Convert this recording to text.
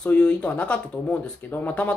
そういう意図はなかったと思うんですけど、まあ、たま